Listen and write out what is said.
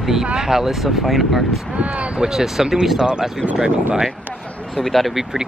The Palace of Fine Arts, which is something we saw as we were driving by. So we thought it'd be pretty